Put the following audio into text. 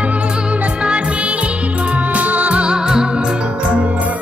នឹកដល់ជីវ៉ា។